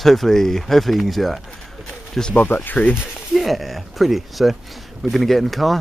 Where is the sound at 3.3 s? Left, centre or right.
Centre.